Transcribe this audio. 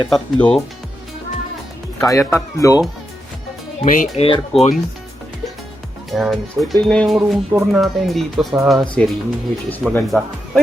Tatlo. Kaya tatlo. May aircon. Ayan. So, ito na yung room tour natin dito sa Serene, which is maganda. Ay,